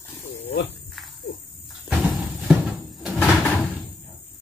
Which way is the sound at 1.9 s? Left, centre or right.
Centre.